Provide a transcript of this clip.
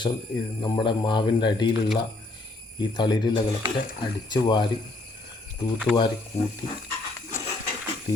നമ്മുടെ മാവിന്റെ അടിയിലുള്ള ഈ തളിരിലകളൊക്കെ അടിച്ച് വാരി തൂത്തുവാരി കൂട്ടി.